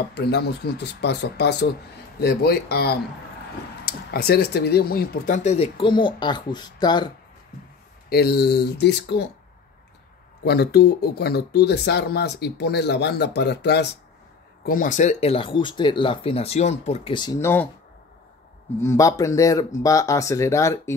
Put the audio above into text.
Aprendamos juntos paso a paso. Les voy a hacer este video muy importante de cómo ajustar el disco cuando tú desarmas y pones la banda para atrás, cómo hacer el ajuste, la afinación, porque si no va a prender, va a acelerar y